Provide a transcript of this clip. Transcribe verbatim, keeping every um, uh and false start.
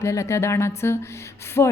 आपल्याला त्या दानाचं फळ.